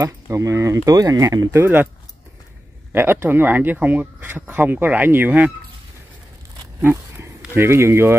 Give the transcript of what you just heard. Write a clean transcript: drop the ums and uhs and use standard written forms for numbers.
Rồi mình tưới hàng ngày mình tưới lên để ít hơn các bạn, chứ không có rải nhiều ha. Đó. Thì cái vườn dừa.